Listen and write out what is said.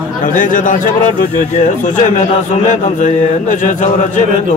རབ་བརྟན་སྤྱི་དང་ཁྱད་པར་སྒྲུབ་བརྒྱུད་ཀྱི། གཟུགས་ཅན་མེ་དང་གཟུགས་མེད་དམ་རྫས་ཡིས། གནོད་ཅིང་འཚེ་བར་བྱེད་པའི་གདུག་